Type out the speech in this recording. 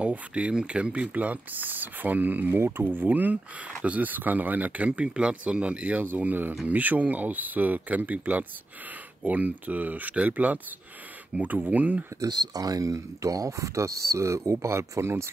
Auf dem Campingplatz von Motovun. Das ist kein reiner Campingplatz, sondern eher so eine Mischung aus Campingplatz und Stellplatz. Motovun ist ein Dorf, das oberhalb von uns